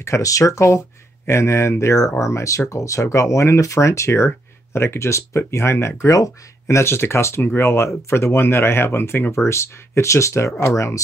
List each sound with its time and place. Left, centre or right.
0.0 s speech: left
4.7 s speech: left